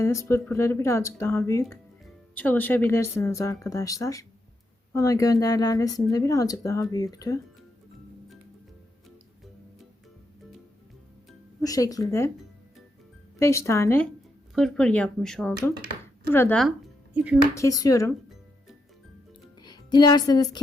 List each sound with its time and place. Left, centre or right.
0.0 s speech: centre
11.6 s speech: centre
13.4 s speech: centre
17.5 s speech: centre
19.6 s a woman's voice: centre